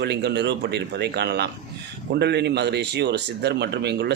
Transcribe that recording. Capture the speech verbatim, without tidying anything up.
சிவலிங்கம் நிறுவப்பட்டிருப்பதை காணலாம். குண்டலினி மகரிஷி ஒரு சித்தர் மற்றும் இங்குள்ள.